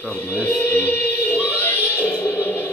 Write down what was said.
Ciao maestro.